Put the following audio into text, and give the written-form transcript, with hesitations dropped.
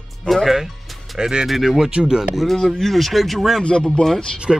Okay. And then what you done did? You just scraped your rims up a bunch. Scrape.